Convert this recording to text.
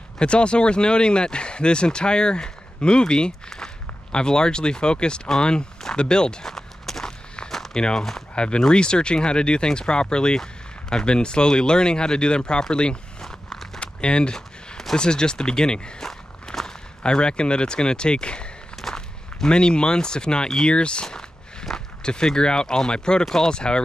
It's also worth noting that this entire movie, I've largely focused on the build. You know, I've been researching how to do things properly. I've been slowly learning how to do them properly. And this is just the beginning. I reckon that it's gonna take many months, if not years, to figure out all my protocols, how